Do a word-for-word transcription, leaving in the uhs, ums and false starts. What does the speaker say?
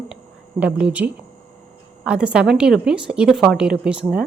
WG. அது seventy rupees, இது forty ருபீஸுங்க.